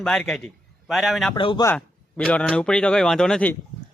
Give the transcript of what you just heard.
બહાર કાઢી. બહાર આવીને આપણે ઊભા, બિલોરાને ઉપડી તો કઈ વાંધો નથી.